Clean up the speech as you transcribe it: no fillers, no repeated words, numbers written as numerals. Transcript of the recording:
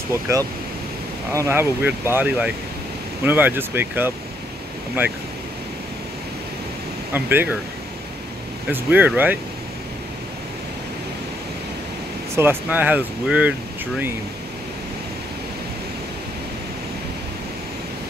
Woke up. I don't know, I have a weird body. Like, whenever I just wake up, I'm like, I'm bigger. It's weird, right? So last night I had this weird dream.